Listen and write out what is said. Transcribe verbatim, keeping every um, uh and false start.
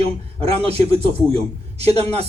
Rano się wycofują. siedemnasty.